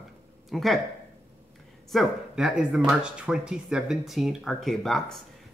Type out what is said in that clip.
Okay, so that is the March 2017 Arcade Box.